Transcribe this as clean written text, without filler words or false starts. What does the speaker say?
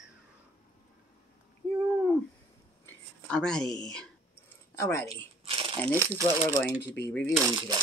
Alrighty. Alrighty. And this is what we're going to be reviewing today.